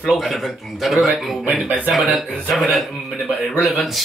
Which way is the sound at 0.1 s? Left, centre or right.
Centre.